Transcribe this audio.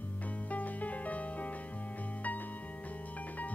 (no speech)